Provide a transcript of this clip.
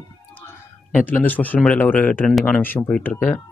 நேற்றுலேருந்து social மீடியாவில் ஒரு ட்ரெண்டிங்கான விஷயம் போயிட்டுருக்கு.